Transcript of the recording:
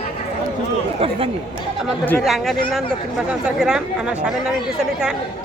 আমাদের বাড়ি আঙ্গারি নাম দক্ষিণ বাসানসার গ্রাম। আমার স্বামীর নাম ইদ্রিস আলী খান।